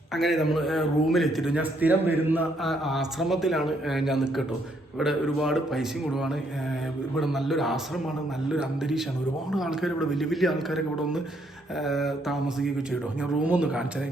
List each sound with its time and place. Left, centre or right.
0.1 s a man's voice: centre